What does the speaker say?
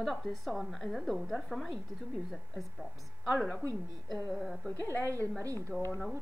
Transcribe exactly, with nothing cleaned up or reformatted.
Adopted son and a daughter from Haiti to be used as props. Allora, quindi, eh, poiché lei e il marito hanno avuto